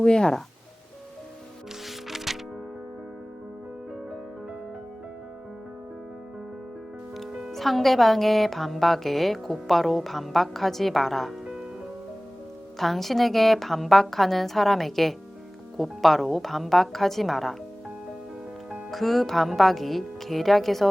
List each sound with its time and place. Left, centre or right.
0.0 s speech: centre
1.9 s music: centre
7.5 s a woman's voice: centre
11.4 s music: right
12.8 s a woman's voice: centre
18.9 s a woman's voice: centre